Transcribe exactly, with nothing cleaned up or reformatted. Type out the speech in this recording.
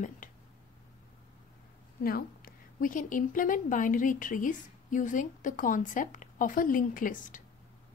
Now, we can implement binary trees using the concept of a linked list.